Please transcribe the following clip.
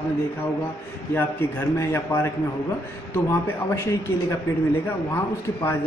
आपने देखा होगा या आपके घर में या पार्क में होगा, तो वहाँ पे अवश्य ही केले का पेड़ मिलेगा। वहाँ उसके पास।